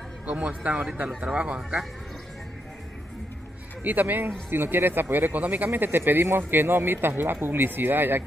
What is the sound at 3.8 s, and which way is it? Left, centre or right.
Speech, right.